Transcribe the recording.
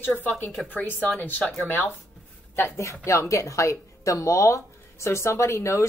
Your fucking Capri Sun and shut your mouth. That, yeah, I'm getting hyped. The mall. So somebody knows.